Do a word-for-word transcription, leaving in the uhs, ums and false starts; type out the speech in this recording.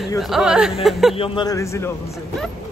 YouTube Ama- alemine milyonlara rezil oldun sen.